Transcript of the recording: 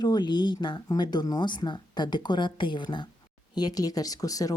Олійна, медоносна та декоративна. Як лікарську сировину.